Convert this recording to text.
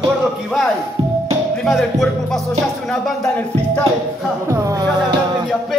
Gordo Kibai. Rima del cuerpo paso ya hace una banda en el freestyle. Dejá de hablar de mi.